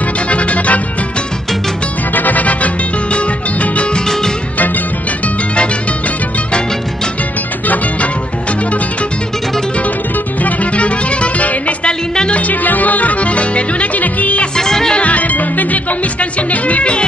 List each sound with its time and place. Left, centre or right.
0.0 s music: left
2.1 s music: left
3.9 s music: centre
4.6 s music: left
5.6 s music: left
7.6 s music: left
14.5 s music: centre
15.0 s music: left